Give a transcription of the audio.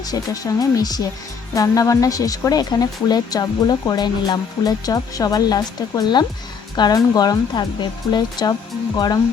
সেটার সঙ্গে মিশিয়ে রান্নাবান্না শেষ করে এখানে ফুলের চপগুলো করে নিলাম। ফুলের চপ সবার লাস্টে করলাম, কারণ গরম থাকবে। ফুলের চপ গরম।